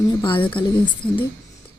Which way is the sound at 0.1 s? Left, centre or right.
Centre.